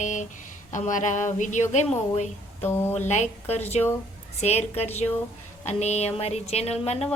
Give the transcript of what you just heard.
અમારા વિડીયો ગમ્યો હોય તો લાઈક કરજો, શેર કરજો અને અમારી ચેનલમાં નવા.